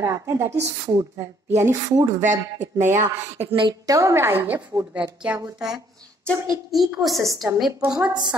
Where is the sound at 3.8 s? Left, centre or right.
Right.